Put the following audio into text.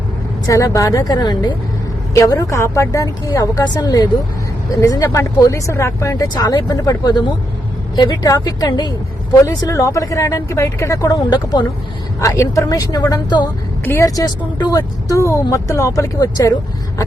చాలా బాధాకరం అండి. ఎవరు కాపాడడానికి అవకాశం లేదు. నిజం చెప్పాలంటే పోలీసులు రాకపోయింటే చాలా ఇబ్బంది పడిపోదాము. హెవీ ట్రాఫిక్ అండి. పోలీసులు లోపలికి రావడానికి బయటకి కూడా ఉండకపోను. ఆ ఇన్ఫర్మేషన్ ఇవ్వడంతో క్లియర్ చేసుకుంటూ వస్తూ మొత్తం లోపలికి వచ్చారు.